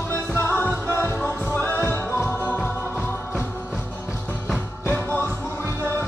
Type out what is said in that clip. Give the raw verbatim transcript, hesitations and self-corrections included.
Me saca el consuelo. Lejos, muy lejos.